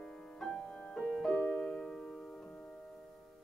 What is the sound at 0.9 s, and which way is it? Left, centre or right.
Music, centre.